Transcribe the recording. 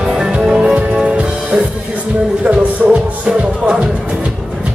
Ευτυχισμένοι τέλος όσοι αγαπάνε.